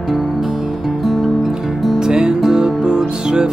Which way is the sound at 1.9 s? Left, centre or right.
Centre.